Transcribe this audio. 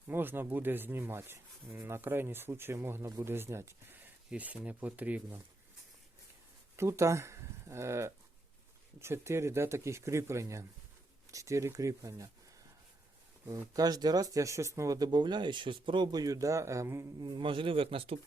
Можна буде знімати. На крайній случай можна буде зняти, якщо не потрібно. Тут 4, да, таких кріплення. 4 кріплення. Кожен раз я щось нове додаю, щось пробую. Да, можливо, як наступний.